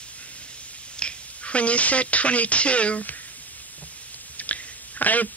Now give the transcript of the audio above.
When you said 22, I